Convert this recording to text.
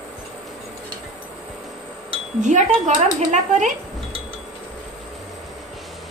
ଘିଅଟା ଗରମ ହେଲା ପରେ।